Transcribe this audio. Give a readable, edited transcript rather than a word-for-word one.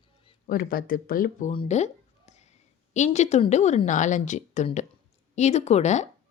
ஒரு 10 பல் பூண்டு, இஞ்சி துண்டு ஒரு 4-5 துண்டு. இது கூட.